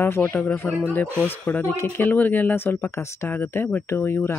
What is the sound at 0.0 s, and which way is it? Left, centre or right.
Speech, left.